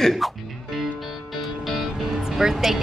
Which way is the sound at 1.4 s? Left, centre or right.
Centre.